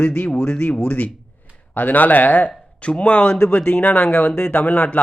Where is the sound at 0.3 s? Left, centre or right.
Centre.